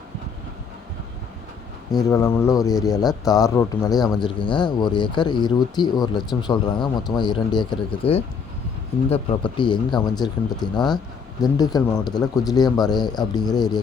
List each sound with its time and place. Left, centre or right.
2.0 s speech: centre